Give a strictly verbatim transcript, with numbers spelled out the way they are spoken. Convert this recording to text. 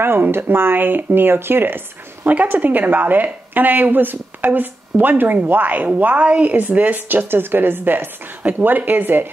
My Neocutis. Well, I got to thinking about it, and I was I was wondering why. Why is this just as good as this? Like, what is it?